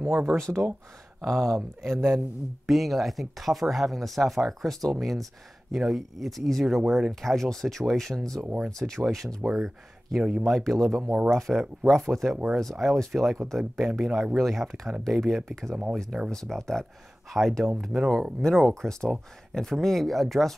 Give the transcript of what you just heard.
More versatile. And then being, I think, tougher, having the sapphire crystal means, you know, it's easier to wear it in casual situations or in situations where, you know, you might be a little bit more rough with it. Whereas I always feel like with the Bambino, I really have to kind of baby it because I'm always nervous about that high domed mineral crystal. And for me, a dress